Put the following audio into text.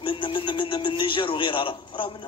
من النيجر وغيرها، راه من.